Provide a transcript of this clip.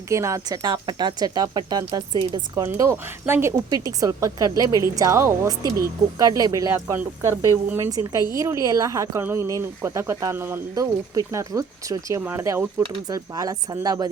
ಅಡುಗೆನ ಚಟಾಪಟ ಚಟಾಪಟ ಅಂತ ಸಿಡಿಸ್ಕೊಂಡು, ನನಗೆ ಉಪ್ಪಿಟ್ಟಿಗೆ ಸ್ವಲ್ಪ ಕಡಲೆಬೇಳೆ ಜಾಸ್ತಿ ಬೇಕು. ಕಡಲೆಬೇಳೆ ಹಾಕ್ಕೊಂಡು, ಕರಿಬೇವು, ಮೆಣಸಿನ್ಕಾಯಿ, ಈರುಳ್ಳಿ ಎಲ್ಲ ಹಾಕ್ಕೊಂಡು ಇನ್ನೇನು ಕೊತ ಕೊತ ಅನ್ನೋ ಒಂದು ಉಪ್ಪಿಟ್ಟನ್ನ ರುಚಿ ರುಚಿ ಮಾಡಿದೆ. ಔಟ್ಪುಟ್ ರಿಸಲ್ಟ್ ಭಾಳ ಚಂದ.